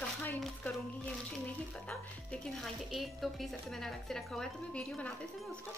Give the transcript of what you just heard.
कहाँ यूज़ करूँगी ये मुझे नहीं पता, लेकिन हाँ ये एक दो पीस ऐसे मैंने अलग से रखा हुआ है, तो मैं वीडियो बनाते समय उसको।